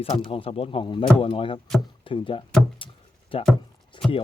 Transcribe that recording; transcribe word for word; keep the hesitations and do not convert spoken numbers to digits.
สันของสับปะรดของไร่หัวน้อยครับ ถึงจะจะเขียว